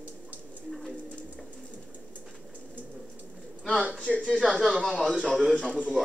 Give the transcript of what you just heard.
那接下来下个方法是小学生想不出来。